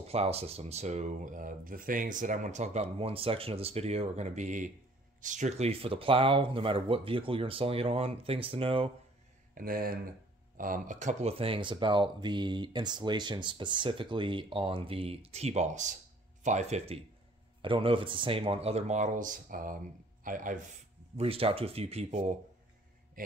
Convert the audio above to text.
Plow system. So the things that I'm going to talk about in one section of this video are going to be strictly for the plow, no matter what vehicle you're installing it on, things to know. And then a couple of things about the installation specifically on the TBoss 550. I don't know if it's the same on other models. I've reached out to a few people.